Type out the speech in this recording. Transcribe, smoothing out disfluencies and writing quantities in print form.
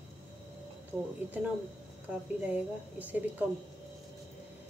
तो इतना काफ़ी रहेगा, इससे भी कम।